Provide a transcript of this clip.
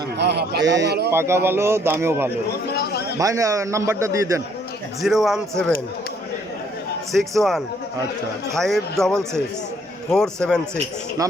এই পাকা ভালো, দামেও ভালো। ভাই, নাম্বারটা দিয়ে দেন। 01761 566 476। নাম?